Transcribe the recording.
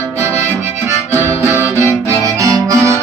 (no speech)